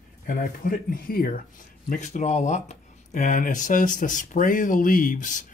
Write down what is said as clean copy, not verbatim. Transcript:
And I put it in here, mixed it all up, and it says to spray the leaves.